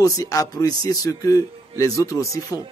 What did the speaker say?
Aussi apprécier ce que les autres aussi font.